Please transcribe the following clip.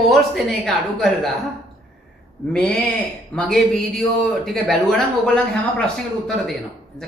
Calls දෙන එක අඩු කරලා මේ මගේ වීඩියෝ ටික බැලුවා නම් ඔයගොල්ලන් හැම ප්‍රශ්නයකට උත්තර තියෙනවා.